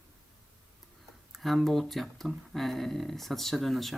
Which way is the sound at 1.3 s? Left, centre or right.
Centre.